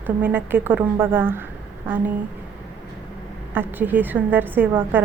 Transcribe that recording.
तुम्ही नक्की करून बघा आणि आजची ही सुंदर सेवा करा.